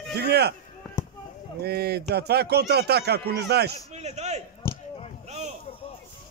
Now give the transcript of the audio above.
Дигни я! Да, това е контратака, ако не знаеш. Миле, дай! Браво!